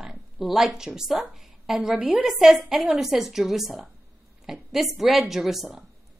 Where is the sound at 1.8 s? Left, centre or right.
Centre.